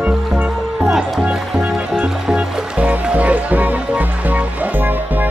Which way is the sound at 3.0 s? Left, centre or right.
Right.